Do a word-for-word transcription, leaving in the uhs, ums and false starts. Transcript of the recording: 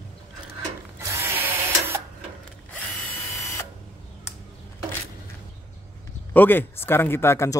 Oke, sekarang kita akan coba.